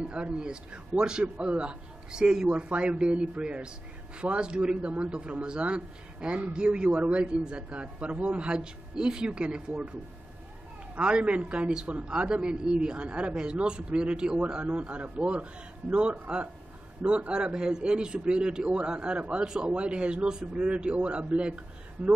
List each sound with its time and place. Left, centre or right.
0.0 s a man's voice: right
11.0 s a man's voice: right
22.0 s speech: right